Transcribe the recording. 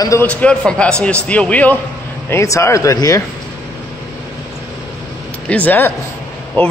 Fender looks good, front passenger steel wheel. And your tires right here. Is that?